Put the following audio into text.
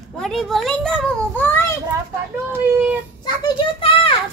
Mau dibeli nggak, Boboiboy? Berapa duit? 1 juta.